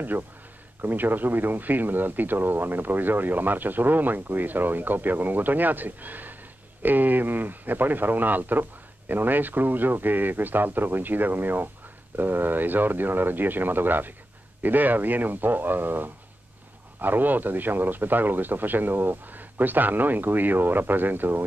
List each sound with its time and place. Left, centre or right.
0.8 s speech: right